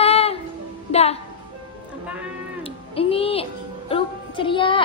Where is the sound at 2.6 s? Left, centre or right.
Centre.